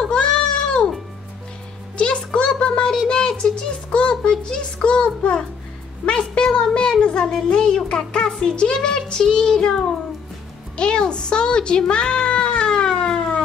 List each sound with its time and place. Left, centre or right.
0.0 s goat: centre
2.0 s a sound: left
8.8 s child singing: centre
10.8 s music: centre